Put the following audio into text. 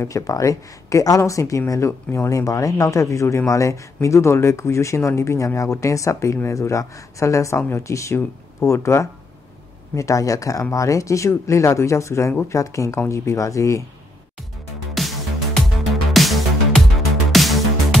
ဖြစ်ပါတယ်။ကဲအားလုံးအဆင်ပြေမယ်လို့မျှော်လင့်ပါတယ်။နောက်ထပ်ဗီဒီယိုတွေမှာလည်းမိတို့တော်လွယ်ကူရိုးရှင်းသောနည်းပညာများကိုတင်ဆက်ပေးမယ်ဆိုတာဆက်လက်စောင့်မျှော်ကြည့်ရှုဖို့အတွက်မေတ္တာရပ်ခံအပ်ပါတယ်။ကြည့်ရှုလေ့လာသူယောက်စီတိုင်းကိုဘုရားသခင်ကောင်းကြီးပေးပါစေ။